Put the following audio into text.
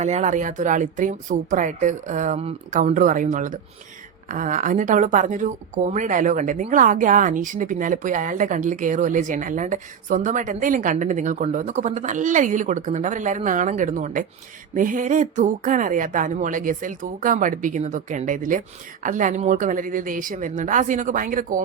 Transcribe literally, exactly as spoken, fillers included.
മലയാളം അറിയാത്ത ഒരാൾ ഇത്രയും സൂപ്പറായിട്ട് കൗണ്ടർ പറയും എന്നുള്ളത്. എന്നിട്ട് അവൾ പറഞ്ഞൊരു കോമഡി ഡയലോഗ് ഉണ്ട്, നിങ്ങൾ ആകെ ആ അനീഷിന്റെ പിന്നാലെ പോയി അയാളുടെ കണ്ടിൽ കയറുമല്ലേ ചെയ്യണം, അല്ലാണ്ട് സ്വന്തമായിട്ട് എന്തെങ്കിലും കണ്ടന്റ് നിങ്ങൾ കൊണ്ടുവന്നൊക്കെ പറഞ്ഞിട്ട് നല്ല രീതിയിൽ കൊടുക്കുന്നുണ്ട്. അവരെല്ലാവരും നാണം കെടുന്നുണ്ട്. നേരെ തൂക്കാൻ അറിയാത്ത അനുമോളെ ഗസൽ തൂക്കാൻ പഠിപ്പിക്കുന്നതൊക്കെ ഉണ്ട് ഇതിൽ. അതിൽ അനുമോൾക്ക് നല്ല രീതിയിൽ ദേഷ്യം വരുന്നുണ്ട്. ആ സീനൊക്കെ ഭയങ്കര.